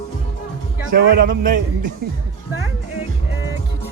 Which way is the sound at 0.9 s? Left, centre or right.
Right.